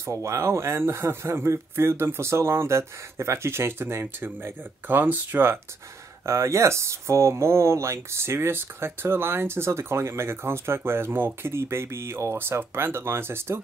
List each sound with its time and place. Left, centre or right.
0.0 s speech: right
6.2 s speech: right